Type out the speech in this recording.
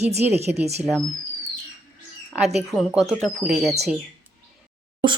ভিজিয়ে রেখে দিয়েছিলাম, আর দেখুন কতটা ফুলে গেছে।